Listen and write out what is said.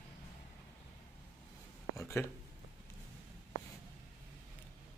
Okay.